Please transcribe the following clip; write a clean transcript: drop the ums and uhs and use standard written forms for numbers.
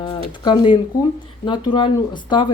Тканинку натуральну ставить.